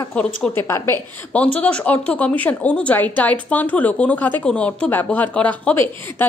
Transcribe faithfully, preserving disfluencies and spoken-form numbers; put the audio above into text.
খরচ করতে পারবে। পঞ্চদশ অর্থ কমিশন অনুযায়ী টাইড ফান্ড হলো কোনো খাতে কোনো অর্থ ব্যবহার করা হবে তা।